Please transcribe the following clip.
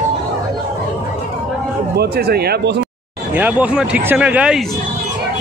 बचेछ यहाँ बस्न ठिक छैन गाइज।